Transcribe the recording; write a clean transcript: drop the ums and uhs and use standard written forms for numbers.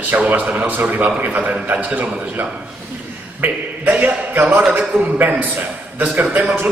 Deixeu a bastament el seu rival perquè fa 30 anys que és al mateix lloc. Bé, deia que a l'hora de convèncer descartem els